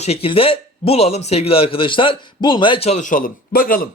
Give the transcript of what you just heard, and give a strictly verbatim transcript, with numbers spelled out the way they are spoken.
Şekilde bulalım sevgili arkadaşlar. Bulmaya çalışalım. Bakalım.